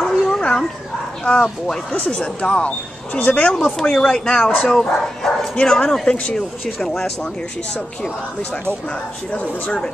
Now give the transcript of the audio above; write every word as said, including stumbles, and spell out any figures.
You around. Oh boy, this is a doll. She's available for you right now, so, you know, I don't think she'll, she's gonna last long here. She's so cute. At least I hope not. She doesn't deserve it.